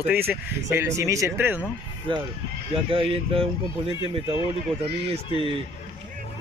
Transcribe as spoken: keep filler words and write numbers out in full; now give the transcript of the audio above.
Usted dice, el, se inicia el tres, ¿no? Claro, y acá ahí entra un componente metabólico también, este...